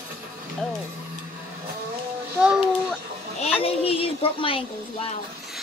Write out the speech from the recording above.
Oh. So, and then he just broke my ankles. Wow.